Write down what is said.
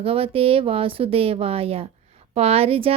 భగవతే వాసుదేవాయ.